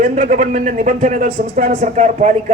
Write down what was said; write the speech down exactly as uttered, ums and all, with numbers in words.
കേന്ദ്ര ഗവൺമെന്റ് നിബന്ധനകൾ സംസ്ഥാന സർക്കാർ പാലിക്കാൻ.